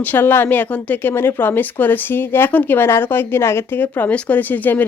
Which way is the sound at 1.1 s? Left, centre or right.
Left.